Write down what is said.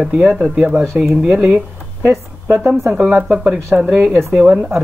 ತರಗತಿಯ ತೃತೀಯ ಭಾಷೆ ಹಿಂದಿಯಲ್ಲಿ ಪ್ರಥಮ ಸಂಕಲನಾತ್ಮಕ ಪರೀಕ್ಷಾ ಅಂದರೆ SA 1.